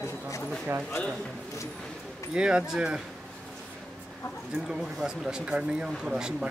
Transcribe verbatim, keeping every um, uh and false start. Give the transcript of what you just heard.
क्या क्या कहना चाहेंगे? ये आज जिन लोगों के पास में राशन कार्ड नहीं है उनको राशन बांट।